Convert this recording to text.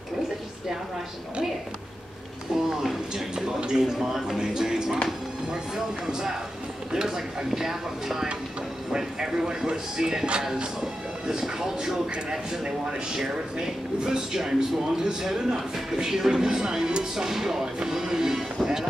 Or is it just downright annoying? Bond. James Bond. James Bond. My name's James Bond. When a film comes out, there's like a gap of time when everyone who has seen it has this cultural connection they want to share with me. This James Bond has had enough of sharing his name with some guy from the movie. And